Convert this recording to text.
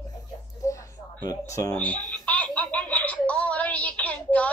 But Or you can go.